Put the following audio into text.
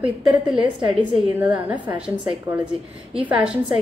അപ്പോൾ ഇത്തരത്തിൽ സ്റ്റഡി ചെയ്യുന്നതാണ് ഫാഷൻ സൈക്കോളജി. ഈ ഫാഷൻ